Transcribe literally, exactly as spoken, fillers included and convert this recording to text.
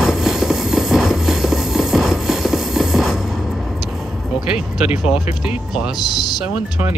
Okay, thirty-four fifty plus seven twenty.